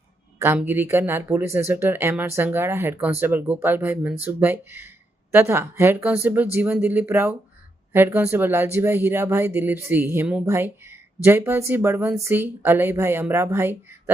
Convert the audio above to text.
કામગીરી કરનાર police inspector M R. Sangada, head constable Gopalbhai Mansukhbhai તથા head constable Jivan Diliprao, head constable Laljibhai Hirabhai, Dilipsinh Hemubhai, Jaypalsinh Balwantsinh, Alaibhai Amrabhai.